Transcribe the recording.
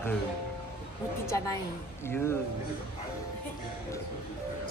Roti canai. Ya.